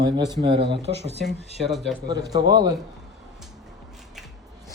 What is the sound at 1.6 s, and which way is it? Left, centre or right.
Speech, centre.